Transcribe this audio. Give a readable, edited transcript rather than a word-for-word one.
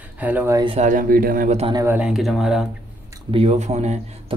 Hello guys, आज हम video में बताने वाले हैं कि जो हमारा वीवो फ़ोन है तो।